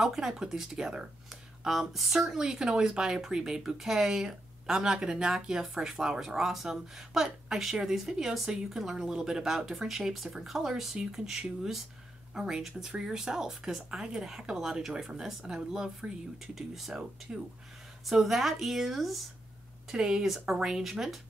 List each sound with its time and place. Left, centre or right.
0.0 s speech: centre
17.3 s speech: right
18.0 s speech: centre
19.9 s speech: centre